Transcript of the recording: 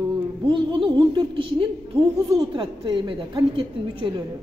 Болгону 14 кишинин тогузу отурат эмеде, комитеттин мүчөлөрү.